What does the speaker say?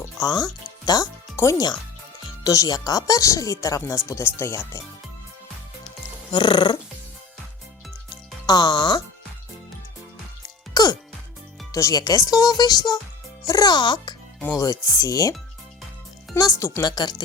А та коня. Тож яка перша літера в нас буде стояти? Р, А, К. Тож яке слово вийшло? Рак. Молодці. Наступна картинка.